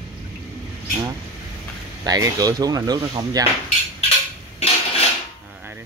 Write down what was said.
Đó. Đậy cái cửa xuống là nước nó không văng.